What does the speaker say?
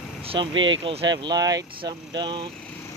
Some vehicles have lights, some don't.